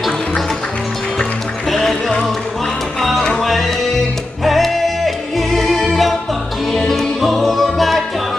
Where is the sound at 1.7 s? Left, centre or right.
Centre.